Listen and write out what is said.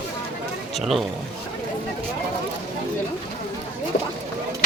চলো।